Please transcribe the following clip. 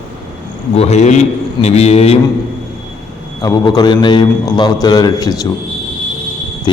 ഗുഹയിൽ നബിയെയും അബൂബക്കറിനെയും അള്ളാഹു തആല രക്ഷിച്ചു.